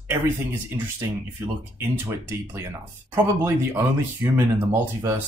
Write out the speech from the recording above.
Everything is interesting if you look into it deeply enough. Probably the only human in the multiverse.